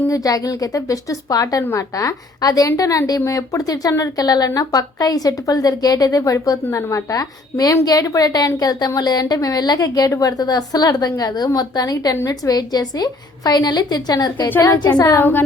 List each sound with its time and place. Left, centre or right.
0.1 s a woman's voice: left
15.2 s a woman's voice: left